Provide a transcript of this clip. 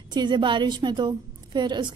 चीज़ें बारिश में। तो फिर उसके।